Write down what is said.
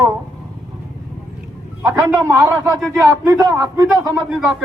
अखंड महाराष्ट्राची जी अस्मिता समजली जाते.